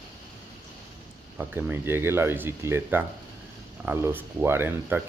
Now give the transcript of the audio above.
Para que me llegue la bicicleta a los 40.